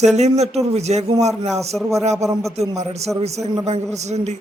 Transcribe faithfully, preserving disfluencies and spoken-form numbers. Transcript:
Saleem Nettoor, Vijayakumar, Nasar Varaparambath, Maradu service സഹകരണ bank president.